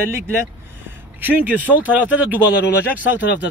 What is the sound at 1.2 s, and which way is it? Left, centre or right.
A man's voice, right.